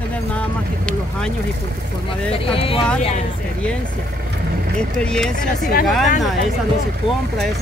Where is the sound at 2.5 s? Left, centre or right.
Left.